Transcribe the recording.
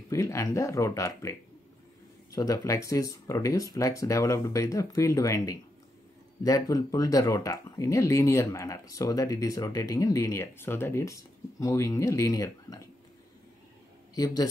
Field and the rotor plate. So the flux is produced, flux developed by the field winding that will pull the rotor in a linear manner, so that it is rotating in linear, so that it's moving in a linear manner. If the